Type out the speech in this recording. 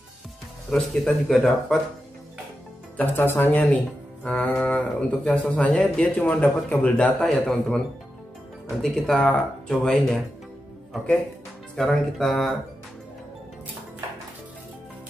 Terus kita juga dapat cas-casannya nih. Untuk cas-casannya dia cuma dapat kabel data ya teman-teman. Nanti kita cobain ya. Oke, sekarang kita.